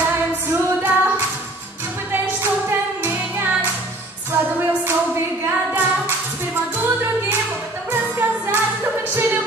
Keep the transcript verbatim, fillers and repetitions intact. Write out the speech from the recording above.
Сюда, не пытаясь что-то менять, складываем в столбик года. Теперь могу другим об этом рассказать, но как жили.